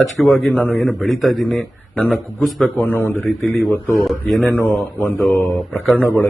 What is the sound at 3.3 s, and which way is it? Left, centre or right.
A man's voice, centre.